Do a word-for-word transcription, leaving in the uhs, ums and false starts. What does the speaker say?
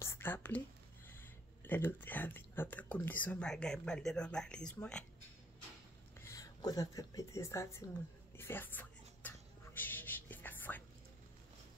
Stop li. Lè doktè a vin, m ap fè kou m di son bagay m pral nan valiz mwen. Kon sa fè mete sa, timoun. Li fè frèt. Li fè frèt.